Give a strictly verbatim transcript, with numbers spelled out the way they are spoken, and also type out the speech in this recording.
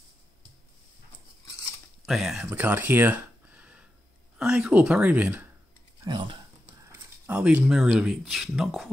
Oh yeah, the card here. Oh, cool, Peruvian. Hang on. Are these Mirovic? Not quite.